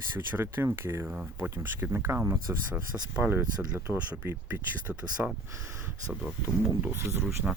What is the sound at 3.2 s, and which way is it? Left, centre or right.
Speech, centre.